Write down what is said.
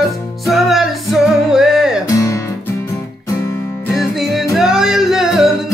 Somebody somewhere is needing all your love.